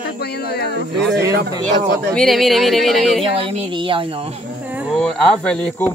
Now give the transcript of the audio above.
Mire, mire, mire, mire, mire. Hoy es mi día, hoy no. Oh, ah, feliz cumpleaños.